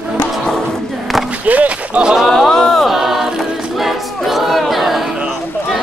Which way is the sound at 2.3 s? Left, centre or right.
Centre.